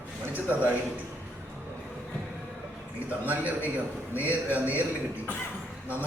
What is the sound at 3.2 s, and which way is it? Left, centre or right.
A man's voice, right.